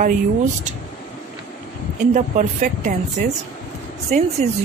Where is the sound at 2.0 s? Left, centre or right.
Right.